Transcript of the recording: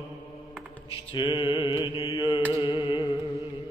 Чтение.